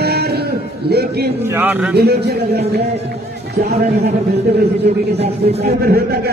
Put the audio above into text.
लेकिन 4 रन। का ग्राउंड है, 4 रन यहाँ पर मिलते हुए इसी चौकी के साथ। होता क्या।